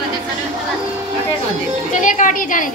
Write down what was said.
चलिए काटिए जाने।